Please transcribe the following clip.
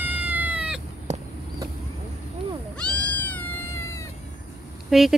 হয়ে।